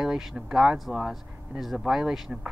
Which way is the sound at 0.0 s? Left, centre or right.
Centre.